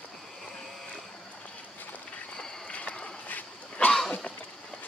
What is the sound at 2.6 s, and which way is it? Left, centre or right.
Walk, left.